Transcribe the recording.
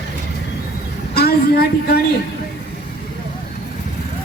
आज ह्या ठिकाणी.